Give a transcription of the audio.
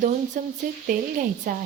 2 चमचे तेल घ्यायचं आहे.